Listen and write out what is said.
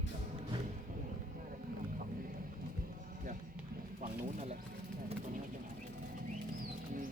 น่าจะข้ามฝั่งนี้ เนี่ย ฝั่งนู้นนั่นแหละ ใช่ตรงนั้นเป็น